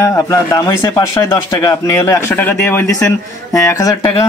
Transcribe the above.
আপনার দাম হয়েছে 510 টাকা, আপনি হলো 100 টাকা দিয়ে বলতেছেন 1000 টাকা।